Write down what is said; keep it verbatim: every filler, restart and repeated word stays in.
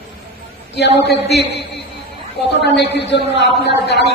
কিয়ামতের দিন কতটা নেকির জন্য আপনার গাড়ি।